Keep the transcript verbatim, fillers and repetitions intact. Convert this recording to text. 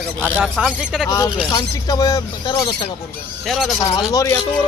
আচ্ছা, সানচিকটা কত আর পড়বে? সানচিকটা ভাইয়া তেরো হাজার টাকা পড়বে। তেরো হাজার। আর লরি এত বড়।